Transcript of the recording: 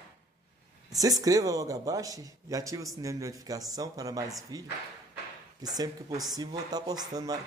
Se inscreva logo abaixo e ative o sininho de notificação para mais vídeos, que sempre que possível vou estar postando.